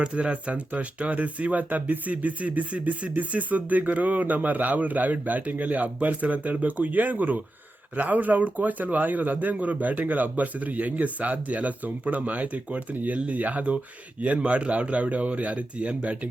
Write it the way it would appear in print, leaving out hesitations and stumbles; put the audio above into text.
ನೋಡ್ತಿದ್ರ Santosh stories. ಇವತ್ತ ಬಿಸಿ ಬಿಸಿ ಬಿಸಿ ಬಿಸಿ ಬಿಸಿ ಸುದ್ದಿ ಗುರು. ನಮ್ಮ ರಾಹುಲ್ ದ್ರಾವಿಡ್ ಬ್ಯಾಟಿಂಗ್ ಅಲ್ಲಿ ಅಬ್ಬರ್ಸರ್ ಅಂತ ಹೇಳ್ಬೇಕು. ಏನ್ ಗುರು, ರಾಹುಲ್ ದ್ರಾವಿಡ್ ಕೋಚ್ ಅಲ್ವಾ ಆಗಿರೋದು? ಅದೇನ್ ಗುರು ಬ್ಯಾಟಿಂಗ್ ಅಲ್ಲಿ ಅಬ್ಬರ್ಸಿದ್ರು, ಹೆಂಗೆ ಸಾಧ್ಯ? ಎಲ್ಲ ಸಂಪೂರ್ಣ ಮಾಹಿತಿ ಕೊಡ್ತೀನಿ. ಎಲ್ಲಿ ಯಾವುದು ಏನ್ ಮಾಡಿ ರಾಹುಲ್ ದ್ರಾವಿಡ್ ಅವರು ಯಾವ ರೀತಿ ಏನ್ ಬ್ಯಾಟಿಂಗ್.